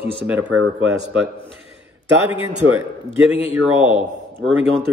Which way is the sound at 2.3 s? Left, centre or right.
Centre.